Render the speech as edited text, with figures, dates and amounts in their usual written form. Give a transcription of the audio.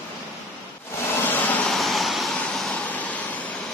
(no speech)